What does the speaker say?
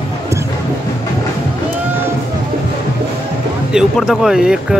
ये ऊपर देखो एक।